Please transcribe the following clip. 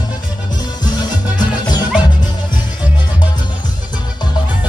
(no speech)